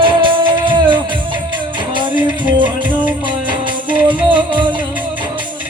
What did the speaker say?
મારી મોહન માયા બોલો.